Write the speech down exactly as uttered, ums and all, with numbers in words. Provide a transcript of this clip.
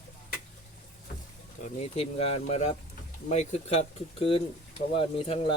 ตอนนี้ทีมงานมารับไม่คึกคักคึกคืน เพราะว่ามีทั้ง